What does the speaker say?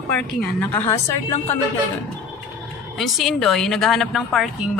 Parkingan. Naka-hazard lang kami ngayon. Ayun si Indoy, naghahanap ng parking.